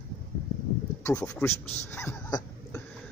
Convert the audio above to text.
Proof of Christmas.